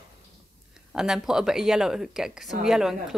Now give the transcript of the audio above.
And then put a bit of yellow, get some yellow and